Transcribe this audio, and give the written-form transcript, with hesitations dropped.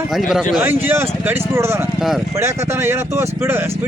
ಅಂಜಿ ಬರಾಕ್. ಅಂಜಿ ಗಾಡಿ ಸ್ಪೀಡ್ ಹೊಡ್ದಾನ. ಹಾಂ ರೀ. ಹೊಡ್ಯಾಕತ್ತಾನ, ಏನಾತು, ಸ್ಪೀಡ್.